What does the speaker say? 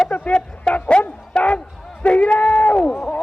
จะเสียดต่างคนต่างสีแล้ว